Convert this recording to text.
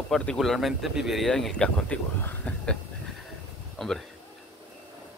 Particularmente viviría en el casco antiguo. Hombre.